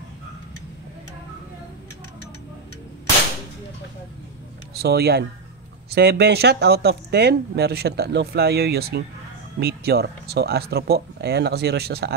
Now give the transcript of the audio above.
So, yan. 7 shot out of 10. Meron siyang tatlong flyer using Meteor. So, Astro po. Ayan, naka-zero siya sa